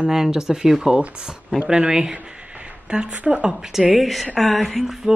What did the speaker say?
And then just a few coats. But anyway, that's the update. I think